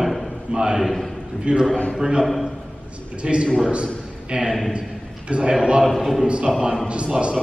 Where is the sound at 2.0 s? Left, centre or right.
Right.